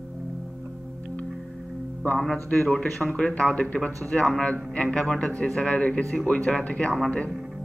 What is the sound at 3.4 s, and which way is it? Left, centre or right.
Speech, left.